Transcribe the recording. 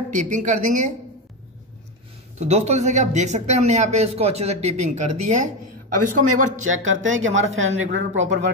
Tapping कर देंगे। तो दोस्तों जैसे कि आप देख सकते हैं हमने यहाँ पे इसको अच्छे से टेपिंग कर दी है। अब इसको हम एक बार चेक करते हैं कि हमारा fan regulator proper work.